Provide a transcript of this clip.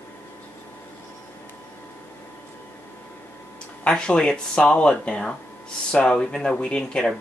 Actually, it's solid now, so even though we didn't get a